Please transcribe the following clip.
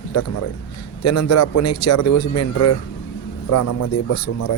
टाकणार आहे. त्यानंतर आपण एक 4 दिवस मेंढरं रानामध्ये बसवणार आहे.